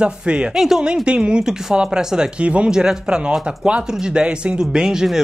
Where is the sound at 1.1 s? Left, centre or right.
Centre.